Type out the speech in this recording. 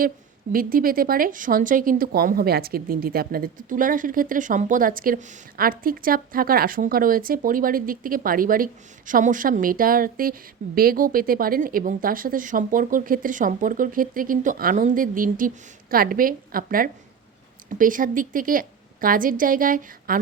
বৃদ্ধি পেতে পারে, সঞ্চয় কিন্তু কম হবে আজকের দিনটিতে আপনাদের। তো তুলা রাশির ক্ষেত্রে সম্পদ আজকের আর্থিক চাপ থাকার আশঙ্কা রয়েছে। পরিবারের দিক থেকে পারিবারিক সমস্যা মেটাতে বেগও পেতে পারেন এবং তার সাথে সম্পর্কের ক্ষেত্রে কিন্তু আনন্দের দিনটি কাটবে আপনার। পেশার দিক থেকে কাজের জায়গায়।